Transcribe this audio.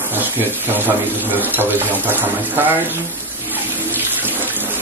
Acho que tem uns amigos meus que talvez venham pra cá mais tarde.